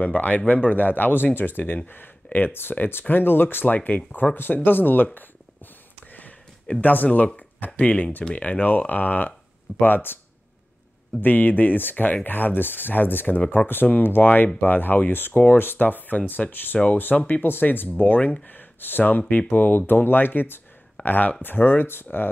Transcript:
I remember that I was interested in it. It's kind of looks like a Carcassonne. It doesn't look appealing to me, I know, but it's kind of has this kind of a Carcassonne vibe, but how you score stuff and such. So some people say it's boring, some people don't like it. I have heard.